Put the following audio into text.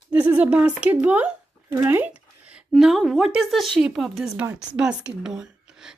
This is a basketball, right? Now, what is the shape of this basketball?